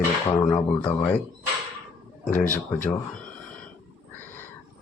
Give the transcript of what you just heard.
લખવાનું ના ભૂલતા ભાઈ. જોઈ શકો છો.